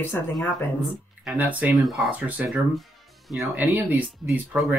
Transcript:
If something happens. And that same imposter syndrome, you know, any of these programs.